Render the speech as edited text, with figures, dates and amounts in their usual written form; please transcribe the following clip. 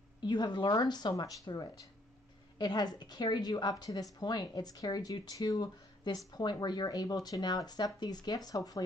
You have learned so much through it. It has carried you up to this point. It's carried you to this point where you're able to now accept these gifts, hopefully.